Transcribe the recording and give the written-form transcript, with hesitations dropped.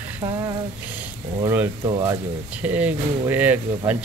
오늘 또 아주 최고의 그 반찬.